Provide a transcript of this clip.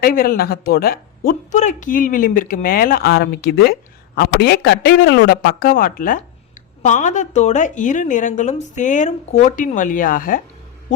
விரல் நகத்தோட உட்புற கீழ் விளிம்பிற்கு மேலே ஆரம்பிக்குது. அப்படியே கட்டை விரலோட பக்கவாட்டில் பாதத்தோட இரு நிறங்களும் சேரும் கோட்டின் வழியாக.